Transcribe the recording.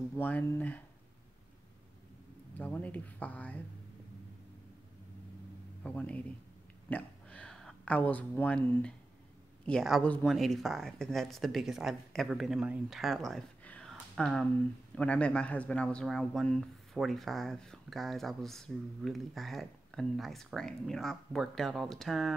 Was I 185 or 180? No, I was 185, and that's the biggest I've ever been in my entire life. When I met my husband, I was around 145. Guys, I had a nice frame. You know, I worked out all the time.